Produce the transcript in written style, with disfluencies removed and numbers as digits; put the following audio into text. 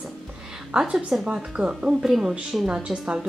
Ați observat că în primul și în acest al